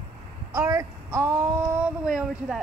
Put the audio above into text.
Arc all the way over to that